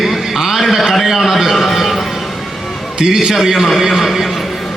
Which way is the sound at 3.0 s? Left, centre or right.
Right.